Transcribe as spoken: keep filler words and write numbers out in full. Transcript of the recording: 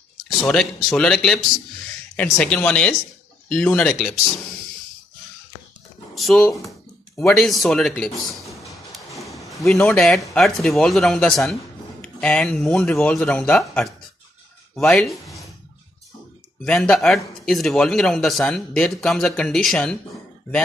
Solar, solar eclipse and second one is lunar eclipse. So what is solar eclipse? We know that Earth revolves around the sun and moon revolves around the earth. While when the earth is revolving around the sun, there comes a condition when